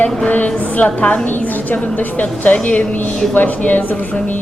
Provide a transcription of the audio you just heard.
Jakby z latami, z życiowym doświadczeniem i właśnie z różnymi